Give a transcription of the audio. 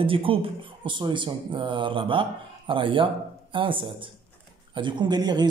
Des couples. وال solution الرابعة راه هي 1 7. غادي يكون قال لي.